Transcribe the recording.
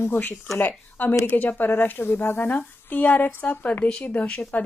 घोषित केलंय. अमेरिकेच्या परराष्ट्र विभागानं टीआरएफचा परदेशी दहशतवादी.